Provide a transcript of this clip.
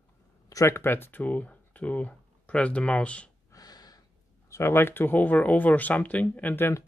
trackpad to press the mouse. So I like to hover over something and then